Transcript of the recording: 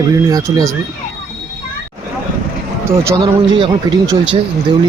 Video নিয়ে চলে আসবো। তো চন্দনমঞ্জি এখন ফিটিং চলছে দেউলি।